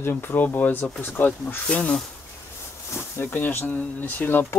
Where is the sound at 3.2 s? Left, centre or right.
Left.